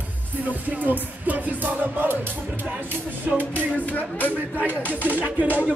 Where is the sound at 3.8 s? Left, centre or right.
Left.